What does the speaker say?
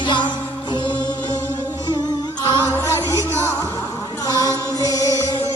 아라리가 났네.